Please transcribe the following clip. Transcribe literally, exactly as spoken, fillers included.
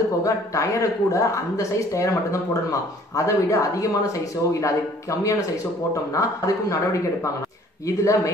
போக டயரை கூட அந்த சைஸ் டயரை மட்டும்தான் போடணுமா. அதை விட அதிகமான சைஸோ இல்லை அது கம்மியான சைஸோ போட்டோம்னா அதுக்கும் நடவடிக்கை எடுப்பாங்க. இதுல.